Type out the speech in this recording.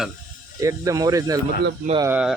એકદમ ઓરિજિનલ, મતલબ.